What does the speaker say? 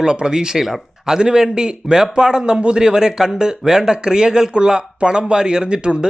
പ്രതീക്ഷയിലാണ്. അതിനുവേണ്ടി മേപ്പാടൻ നമ്പൂതിരി വരെ കണ്ട് വേണ്ട ക്രിയകൾക്കുള്ള പണം വാരി എറിഞ്ഞിട്ടുണ്ട്.